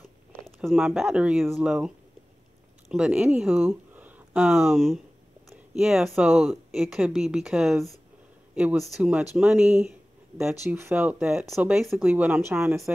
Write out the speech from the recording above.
Because my battery is low. But anywho, yeah, so it could be because it was too much money that you felt that. So basically what I'm trying to say